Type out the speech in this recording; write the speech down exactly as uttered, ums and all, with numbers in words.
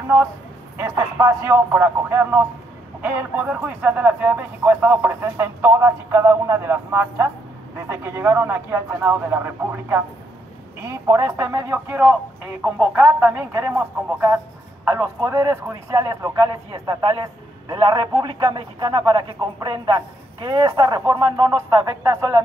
Este espacio, por acogernos. El Poder Judicial de la Ciudad de México ha estado presente en todas y cada una de las marchas desde que llegaron aquí al Senado de la República. Y por este medio quiero eh, convocar, también queremos convocar a los poderes judiciales locales y estatales de la República Mexicana para que comprendan que esta reforma no nos afecta solamente.